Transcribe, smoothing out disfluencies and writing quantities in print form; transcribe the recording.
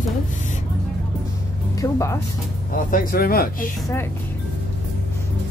Cool bus. Oh, thanks very much. It's sick.